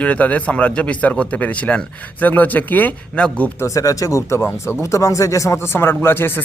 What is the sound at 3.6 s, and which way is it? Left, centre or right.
Speech, left.